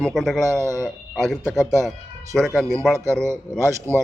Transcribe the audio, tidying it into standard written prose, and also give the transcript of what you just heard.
ಮುಖಂಡರುಗಳ ಆಗಿರ್ತಕ್ಕಂಥ ಸೂರ್ಯಕಾಂತ್ ನಿಂಬಾಳ್ಕರ್, ರಾಜ್ಕುಮಾರ್.